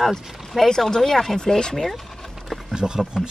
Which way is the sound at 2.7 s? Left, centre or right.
Right.